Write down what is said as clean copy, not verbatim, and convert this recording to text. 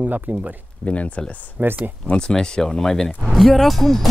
La plimbări. Bineînțeles. Mersi. Mulțumesc și eu, numai bine. Iar acum.